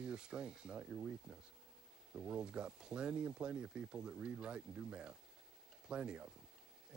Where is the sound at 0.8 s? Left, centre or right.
Right.